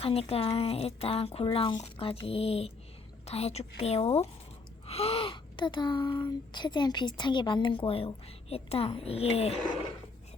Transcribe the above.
하니까 일단 골라온 것까지 다 해줄게요. 따단. 최대한 비슷하게 만든 거예요. 일단 이게.